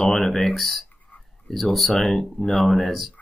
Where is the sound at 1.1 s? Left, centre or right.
Left.